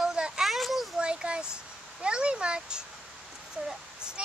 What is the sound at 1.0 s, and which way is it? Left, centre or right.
A child's voice, centre.